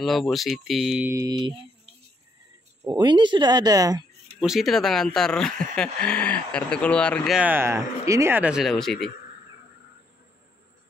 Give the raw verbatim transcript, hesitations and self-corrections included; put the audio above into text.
Halo Bu Siti. Oh, ini sudah ada. Bu Siti datang antar kartu keluarga. Ini ada sudah, Bu Siti.